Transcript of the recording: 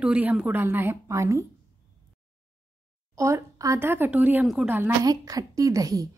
कटोरी हमको डालना है पानी और आधा कटोरी हमको डालना है खट्टी दही।